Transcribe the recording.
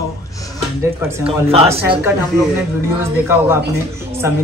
100%। और last hair cut हम लोग ने वीडियोस देखा होगा आपने, समीर।